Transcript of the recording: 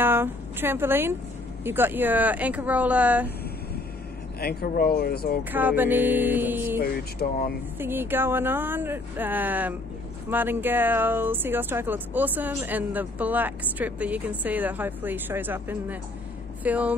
Our trampoline, you've got your anchor roller. Anchor roller is all carbony glued and spooged on. Thingy going on. Martingale Seagull Striker looks awesome, and the black strip that you can see that hopefully shows up in the film.